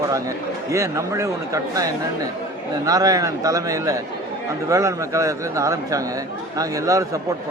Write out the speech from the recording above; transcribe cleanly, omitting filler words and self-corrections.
போகிறாங்க, ஏன் நம்மளே ஒன்று கட்டினா என்னன்னு இந்த நாராயணன் தலைமையில் அந்த வேளாண்மை கழகத்துலேருந்து ஆரம்பித்தாங்க. நாங்கள் எல்லோரும் சப்போர்ட்.